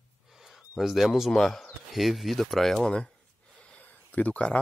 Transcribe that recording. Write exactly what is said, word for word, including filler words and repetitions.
Nós demos uma revida pra ela, né? Veio do caralho.